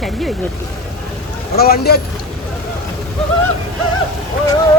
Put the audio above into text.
ശല്യം ഇങ്ങോട്ട്. അവിടെ വണ്ടി.